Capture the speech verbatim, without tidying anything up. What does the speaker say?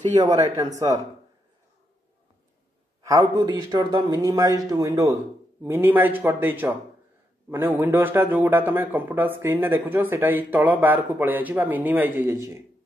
Three ହେବ right answer. How to restore the minimized Windows? Minimize କରିଦେଇଛ ମାନେ ୱିଣ୍ଡୋଜଟା ଯେଉଁଗୁଡ଼ା ତମେ କମ୍ପ୍ୟୁଟର ସ୍କ୍ରିନ୍ରେ ଦେଖୁଛ, ସେଇଟା ଏଇ ତଳ ବାରକୁ ପଳେଇ ଯାଇଛି ବା ମିନିମାଇଜ୍ ହେଇଯାଇଛି।